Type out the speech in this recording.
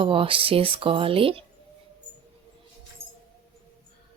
Wash చేసుకోవాలి.